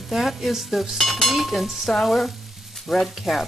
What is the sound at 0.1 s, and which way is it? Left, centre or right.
Sizzle, centre.